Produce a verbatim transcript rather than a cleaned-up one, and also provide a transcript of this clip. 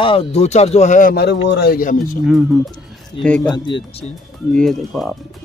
हाँ, दो चार जो है हमारे वो रहेगी हमेशा। हम्म हम्म ठीक है। अच्छी है। ये देखो आप।